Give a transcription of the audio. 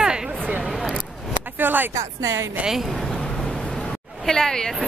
I feel like that's Naomi. Hilarious.